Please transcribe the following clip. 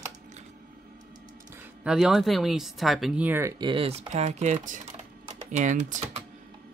Now the only thing we need to type in here is packet int.